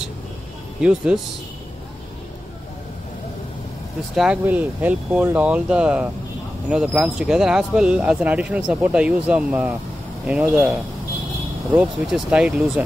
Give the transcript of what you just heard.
Use this. This tag will help hold all the the plants together, as well as an additional support I use some the ropes which is tied loosened.